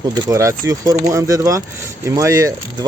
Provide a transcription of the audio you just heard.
Декларацію форму МД2 і має